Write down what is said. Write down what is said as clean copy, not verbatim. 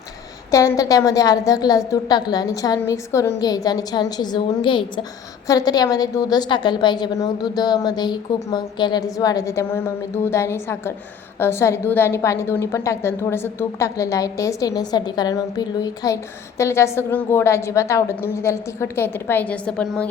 त्यानंतर त्यामध्ये अर्धा ग्लास दूध टाकलं आणि छान मिक्स करून घ्यायचं आणि छान शिजवून घ्यायचं. खरं तर यामध्ये दूधच टाकायला पाहिजे, पण मग दुधामध्येही खूप मग कॅलरीज वाढते, त्यामुळे मग मी दूध आणि साखर, सॉरी, दूध आणि पाणी दोन्ही पण टाकते आणि थोडंसं तूप टाकलेलं आहे टेस्ट येण्यासाठी, कारण मग पिल्लूही खाईल. त्याला जास्त करून गोड अजिबात आवडत नाही, म्हणजे त्याला तिखट काहीतरी पाहिजे असतं, पण मग.